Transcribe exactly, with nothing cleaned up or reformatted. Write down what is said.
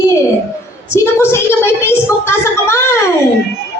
Sino po sa inyo may Facebook? Taas ang kamay!